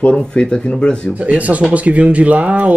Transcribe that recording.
Foram feitas aqui no Brasil. Essas roupas que vinham de lá,